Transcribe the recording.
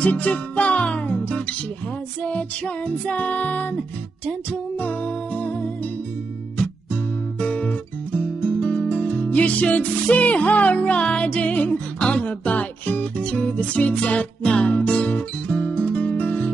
To find she has a transcendental mind. You should see her riding on her bike through the streets at night.